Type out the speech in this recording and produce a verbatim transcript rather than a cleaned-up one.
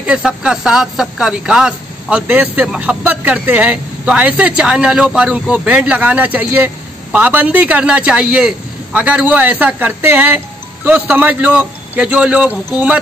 कि सबका साथ सबका विकास और देश से मोहब्बत करते हैं, तो ऐसे चैनलों पर उनको बैंड लगाना चाहिए, पाबंदी करना चाहिए। अगर वो ऐसा करते हैं तो समझ लो कि जो लोग हुकूमत।